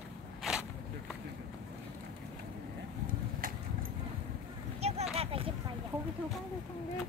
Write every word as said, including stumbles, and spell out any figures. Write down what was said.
이쪽으로 가고 싶어요. 거기 조강조강들.